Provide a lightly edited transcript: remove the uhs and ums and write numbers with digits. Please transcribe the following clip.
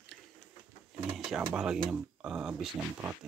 Ini si Abah lagi habis nyemprot.